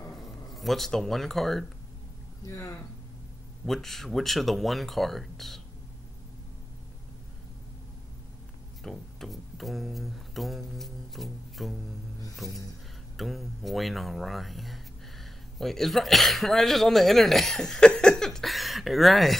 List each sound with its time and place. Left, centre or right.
0.1 s speech: centre
2.4 s speech: left
3.6 s speech: centre
8.8 s speech: centre